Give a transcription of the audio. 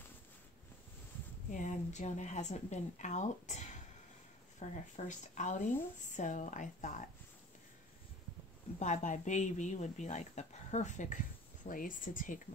And Jonah hasn't been out for her first outing, so I thought buybuy Baby would be like the perfect place to take